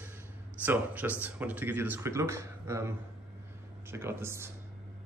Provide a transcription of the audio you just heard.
So just wanted to give you this quick look. Check out this.